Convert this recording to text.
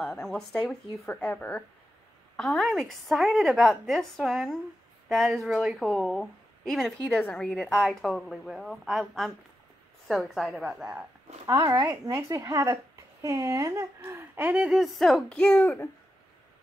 And will stay with you forever. I'm excited about this one. That is really cool. Even if he doesn't read it, I totally will. I'm so excited about that. All right, next we have a pin, and it is so cute.